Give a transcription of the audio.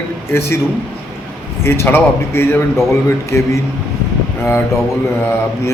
AC room. এছাড়াও আপনি পেয়ে যাবেন double bed cabin, double আপনি।